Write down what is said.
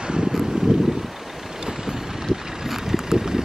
(no speech)